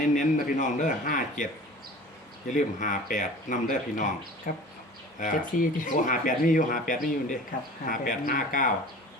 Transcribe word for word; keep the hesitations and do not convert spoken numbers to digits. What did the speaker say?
เน้นๆนะพี่น้องเด้อห้าเจ็ดอย่าลืมห้าแปดนำเด้อพี่น้อง ครับ เออ เจ็ดสี่ โอ้ห้าแปดมีอยู่ห้าแปดมีอยู่ดิ ครับ ห้าแปดห้าเก้า